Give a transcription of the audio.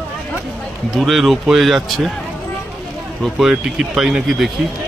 দূরে রোপওয়ে যাচ্ছে, ropeway ticket পাই নাকি দেখি।